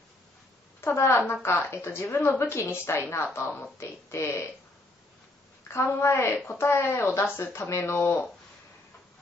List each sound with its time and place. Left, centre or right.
0.7 s speech: left
5.9 s speech: left